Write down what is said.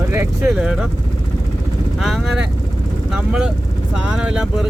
ഒരു രക്ഷയില്ല കേട്ടോ. അങ്ങനെ നമ്മൾ സാധനമെല്ലാം പെറുക്കി.